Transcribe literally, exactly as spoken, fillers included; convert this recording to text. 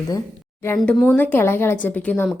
രണ്ട് മൂന്ന് കിള കിളച്ചപ്പോഴേക്കും നമുക്ക്.